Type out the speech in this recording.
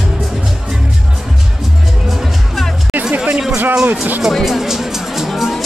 Здесь никто не пожалуется, что...